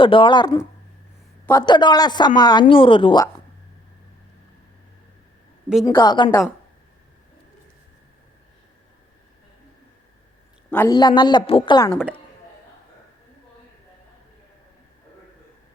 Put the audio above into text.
ഡോളറിന് $10 സമ 500 രൂപ. വിങ്ക കണ്ടോ, നല്ല നല്ല പൂക്കളാണ് ഇവിടെ.